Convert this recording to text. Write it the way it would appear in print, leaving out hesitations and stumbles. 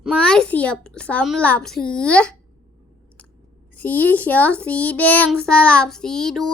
ไม้เสียบสำหรับถือ สีเขียวสีแดงสลับสีดู